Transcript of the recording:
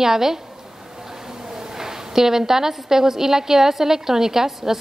Llave. Tiene ventanas, espejos y laqueaderas electrónicas. Los